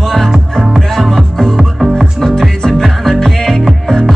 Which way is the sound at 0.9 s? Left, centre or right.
Centre.